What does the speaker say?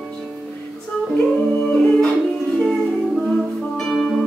Zu ihm mich immer fort.